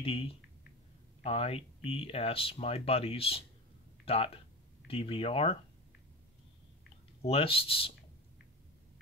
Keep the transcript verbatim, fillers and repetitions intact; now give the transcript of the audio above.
D I E S, my buddies dot D V R, lists.